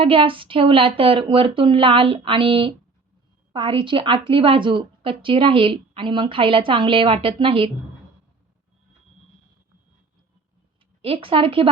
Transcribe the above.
Gas ठेवला तर वरतून लाल आणि पारीची आतली बाजू कच्ची राहील आणि मग खायला चांगले वाटत नाहीत. एकसारखी.